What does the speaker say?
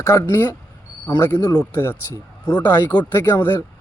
Card নিয়ে আমরা কিন্তু লড়তে যাচ্ছি। পুরোটা হাইকোর্ট থেকে আমাদের।